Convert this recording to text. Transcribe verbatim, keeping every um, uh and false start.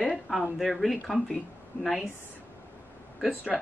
Um, they're really comfy, nice, good stretch.